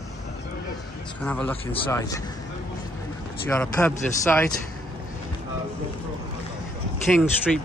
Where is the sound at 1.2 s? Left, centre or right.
Centre.